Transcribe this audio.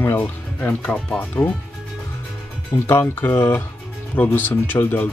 MK4, un tank produs în cel de-al